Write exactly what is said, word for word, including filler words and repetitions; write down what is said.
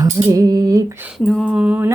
Hare Krishna.